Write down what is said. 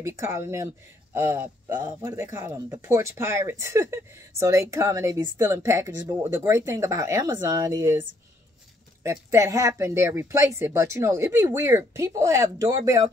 Be calling them, what do they call them? The porch pirates. So they come and they be stealing packages. But the great thing about Amazon is if that happened, they'll replace it. But, you know, it'd be weird. People have doorbell